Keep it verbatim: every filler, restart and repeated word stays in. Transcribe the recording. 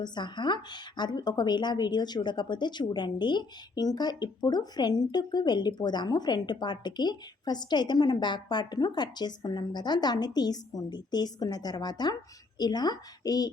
సహా. అది ఒకవేళ వీడియో చూడకపోతే చూడండి. ఇంకా ఇప్పుడు ఫ్రంట్కి వెళ్ళిపోదాము. ఫ్రంట్ పార్ట్కి ఫస్ట్ అయితే మనం బ్యాక్ పార్ట్ను కట్ చేసుకున్నాం కదా, దాన్ని తీసుకోండి. తీసుకున్న తర్వాత ఇలా ఈ.